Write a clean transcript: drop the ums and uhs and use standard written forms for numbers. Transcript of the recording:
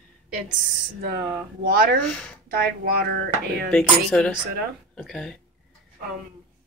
It's the water, dyed water, and baking soda. Okay.